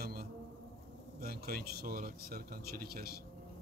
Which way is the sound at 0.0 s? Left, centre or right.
Right.